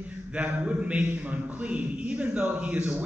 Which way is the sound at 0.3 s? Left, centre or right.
Centre.